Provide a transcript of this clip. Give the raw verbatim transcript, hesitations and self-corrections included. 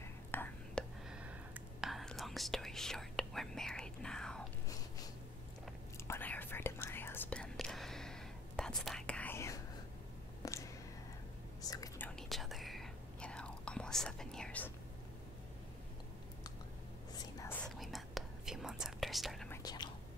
And uh, long story short, we're married now. When I refer to my husband, that's that guy. So we've known each other, you know, almost seven years. Seen us, we met a few months after I started my channel.